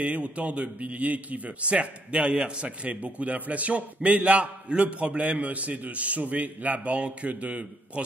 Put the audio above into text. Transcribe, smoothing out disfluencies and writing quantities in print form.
Autant de billets qui veut. Certes, derrière, ça crée beaucoup d'inflation, mais là, le problème, c'est de sauver la banque de